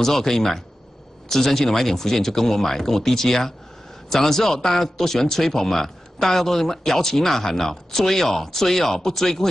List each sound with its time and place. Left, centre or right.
0.0 s speech: centre